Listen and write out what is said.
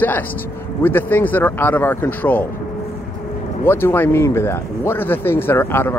Obsessed with the things that are out of our control. What do I mean by that? What are the things that are out of our